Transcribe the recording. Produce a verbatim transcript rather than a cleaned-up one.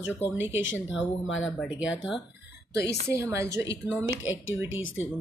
जो कम्युनिकेशन था वो हमारा बढ़ गया था। तो इससे हमारी जो इकोनॉमिक एक्टिविटीज़ थी।